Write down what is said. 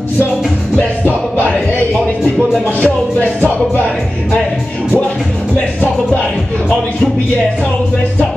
So let's talk about it. Hey, all these people at my shows, let's talk about it. Hey, what? Let's talk about it. All these groupie ass hoes, let's talk.